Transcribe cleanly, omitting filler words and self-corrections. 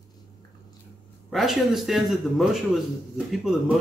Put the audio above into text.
Rashi understands that the Moshe was the people that Moshe.